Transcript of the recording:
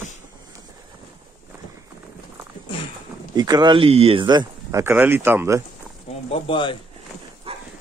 И короли есть, да? А короли там, да? Он бабай.